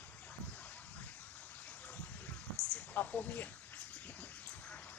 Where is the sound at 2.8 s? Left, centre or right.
Left.